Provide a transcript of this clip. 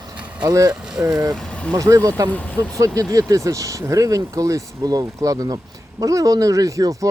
Але, можливо, там тут сотні-дві тисяч гривень колись було вкладено. Можливо, вони вже їх і оформили.